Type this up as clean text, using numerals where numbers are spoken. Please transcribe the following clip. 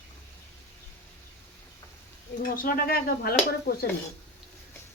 এই মশলাটাকে আগে ভালো করে কষে নেব।